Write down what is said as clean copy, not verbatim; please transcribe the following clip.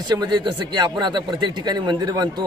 म्हणजे कसं की आपण आता प्रत्येक ठिकाणी मंदिर बांधतो.